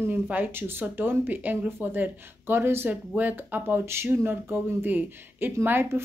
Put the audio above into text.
Invite you. So don't be angry for that. God is at work about you not going there. It might be.